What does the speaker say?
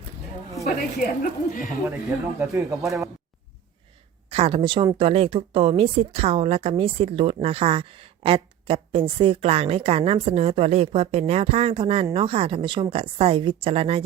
บ่ได้เขียนลง บ่ได้เขียนลงก็ซื้อก็บ่ได้ว่า ค่ะท่านผู้ชมตัวเลขทุกตัวมีสิทธิ์เข้าและก็มีสิทธิ์หลุดนะคะ แอดกับเป็นสื่อกลางในการนำเสนอตัวเลขเพื่อเป็นแนวทางเท่านั้นเนาะค่ะท่านผู้ชมก็ใส่วิจารณ